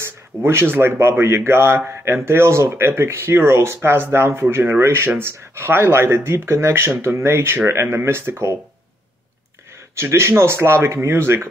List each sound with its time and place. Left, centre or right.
0.0 s speech: right
9.9 s speech: right